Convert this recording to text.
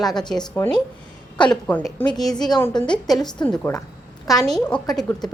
చేసుకొని కలుపుకోండి. మీకు ఈజీగా ఉంటుంది, తెలుస్తుంది కూడా. కానీ ఒక్కటి గుర్తు.